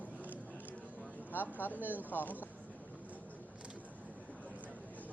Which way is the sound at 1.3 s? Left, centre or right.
Left.